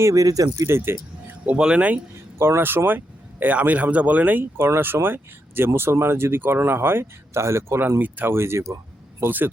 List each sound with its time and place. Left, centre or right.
0.0 s speech: right
1.5 s speech: centre
2.4 s speech: right
7.8 s speech: right